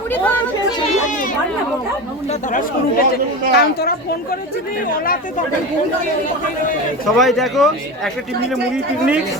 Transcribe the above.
কারণ তোরা ফোন করেছিলি ওলাতে, তখন ফোন। সবাই দেখো, একটা টিফিনে মুড়ি পিকনিক।